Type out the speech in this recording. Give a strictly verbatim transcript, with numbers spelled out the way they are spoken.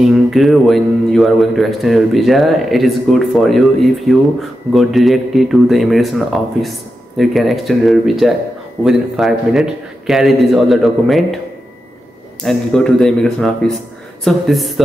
When you are going to extend your visa, it is good for you if you go directly to the immigration office. You can extend your visa within five minutes. Carry this all the document and go to the immigration office. So this is the